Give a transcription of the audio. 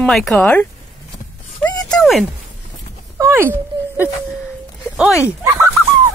My car. What are you doing? Oi! Oi!